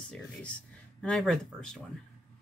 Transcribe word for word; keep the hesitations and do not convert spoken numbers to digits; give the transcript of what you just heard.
Series. And I've read the first one.